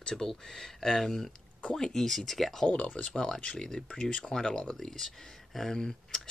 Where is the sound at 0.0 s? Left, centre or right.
Centre.